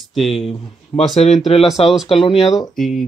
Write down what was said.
Va a ser entrelazado, escaloneado y